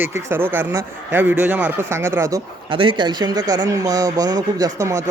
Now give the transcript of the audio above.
एक एक सर्व कारणं या व्हिडिओच्या मार्फत सांगत राहतो. आता हे कॅल्शियमचं कारण बनवणं खूप जास्त महत्त्वाचं.